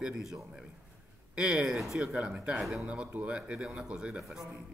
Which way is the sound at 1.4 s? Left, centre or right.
Centre.